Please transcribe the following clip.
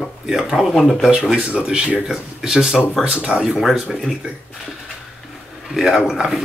Yeah, probably one of the best releases of this year because it's just so versatile. You can wear this with anything. Yeah, I would not be.